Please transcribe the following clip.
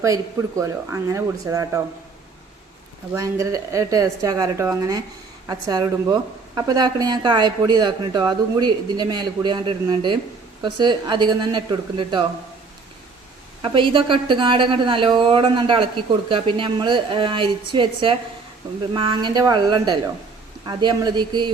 പരിപ്പ് എടുക്കുമല്ലോ, അങ്ങനെ പൊടിച്ചതാട്ടോ. അപ്പോൾ ഭയങ്കര ടേസ്റ്റ് ആകാരം കേട്ടോ അങ്ങനെ അച്ചാറിടുമ്പോൾ. അപ്പോൾ ഇതാക്കണ ഞാൻ കായപ്പൊടി ഇതാക്കണം കേട്ടോ. അതും കൂടി ഇതിന്റെ മേലെ കൂടി അങ്ങോട്ട് ഇടുന്നുണ്ട്. കുറച്ച് അധികം തന്നെ ഇട്ട് കൊടുക്കുന്നുണ്ട് കേട്ടോ. അപ്പോൾ ഇതൊക്കെ ഇട്ടുകാട് അങ്ങോട്ട് നല്ലോണം നണ്ട് ഇളക്കി കൊടുക്കുക. പിന്നെ നമ്മൾ അരിച്ച് വെച്ച മാങ്ങന്റെ വെള്ളം ഉണ്ടല്ലോ, അത് നമ്മളിതിലേക്ക്.